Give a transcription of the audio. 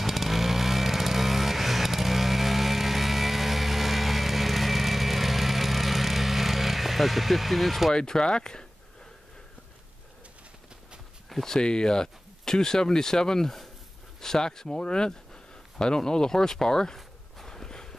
Has a 15-inch wide track. It's a 277 Sachs motor in it. I don't know the horsepower.